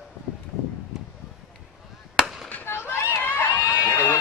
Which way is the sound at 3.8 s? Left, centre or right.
Left.